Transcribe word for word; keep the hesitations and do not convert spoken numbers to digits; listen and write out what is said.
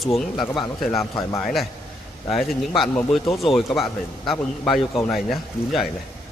Xuống là các bạn có thể làm thoải mái này. Đấy, thì những bạn mà bơi tốt rồi các bạn phải đáp ứng ba yêu cầu này nhé, nhún nhảy này.